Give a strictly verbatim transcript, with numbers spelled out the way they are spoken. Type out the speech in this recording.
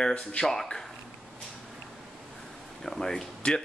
Some chalk. Got my dip.